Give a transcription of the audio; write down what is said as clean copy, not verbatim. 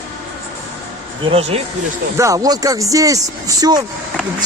Виражи или что? Да, вот как здесь все.